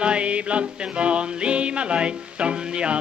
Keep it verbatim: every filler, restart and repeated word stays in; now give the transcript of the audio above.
Blott en vanlig malaj som ni.